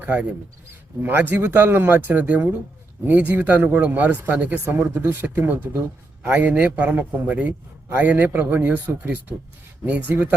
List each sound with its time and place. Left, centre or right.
0.0 s speech: centre
4.6 s speech: right